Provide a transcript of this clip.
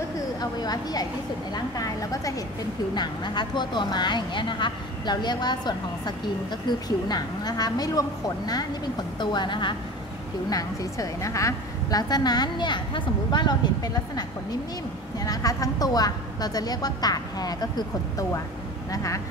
ก็คืออวัยวะที่ใหญ่ที่สุดในร่างกายเราก็จะเห็นเป็นผิวหนังนะคะ ทั่วตัวม้าอย่างเงี้ยนะคะ เราเรียกว่าส่วนของ skin ก็คือผิวหนังนะคะ ไม่รวมขนนะนี่เป็นขนตัวนะคะ ผิวหนังเฉยๆนะคะ หลังจากนั้นเนี่ยถ้าสมมุติว่าเราเห็นเป็นลักษณะขนนิ่มๆเนี่ยนะคะ ทั้งตัวเราจะเรียกว่า guard hair ก็คือขนตัวนะคะ